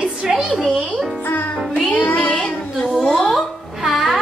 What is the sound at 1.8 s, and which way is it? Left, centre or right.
Music, left.